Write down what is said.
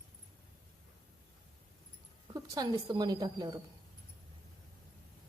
खूप छान दिसतो मणी टाकल्यावर.